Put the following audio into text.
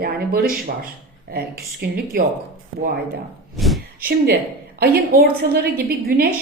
Yani barış var. Küskünlük yok bu ayda. Şimdi ayın ortaları gibi Güneş.